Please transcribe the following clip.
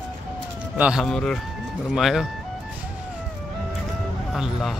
ल हाम्रो रुम आयो। अल्लाह।